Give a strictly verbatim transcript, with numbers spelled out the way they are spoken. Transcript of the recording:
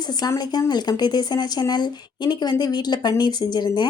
அஸ்ஸலாமு அலைக்கும், welcome to தேசனா channel. இன்றைக்கி வந்து வீட்டில் பன்னீர் செஞ்சுருந்தேன்.